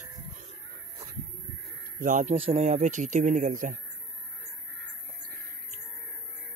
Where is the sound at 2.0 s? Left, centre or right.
Right.